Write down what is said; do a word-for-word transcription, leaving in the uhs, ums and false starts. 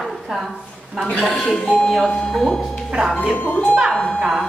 Mam dla ciebie, miodku, prawie pół dzbanka.